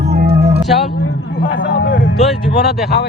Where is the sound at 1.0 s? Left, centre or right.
Left.